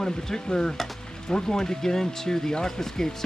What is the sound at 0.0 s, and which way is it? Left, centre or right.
Speech, left.